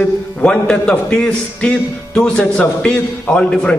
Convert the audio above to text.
One set of teeth, two sets of teeth, all different.